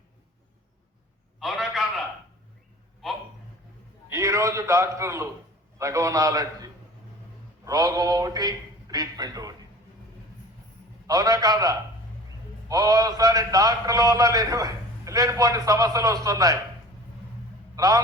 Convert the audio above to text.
అవునా కాదా? ఈరోజు డాక్టర్లు సగం నాలెడ్జ్, రోగం ఒకటి, ట్రీట్మెంట్ ఒకటి. అవునా కాదా? ఓసారి డాక్టర్ల వల్ల లేనిపోని సమస్యలు వస్తున్నాయి. రాంగ్.